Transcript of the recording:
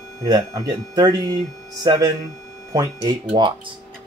Look at that. I'm getting 37.8 watts.